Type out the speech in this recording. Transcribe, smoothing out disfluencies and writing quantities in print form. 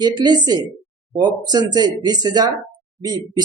કેટલી છે? ઓપ્શન છે 30,000, બી.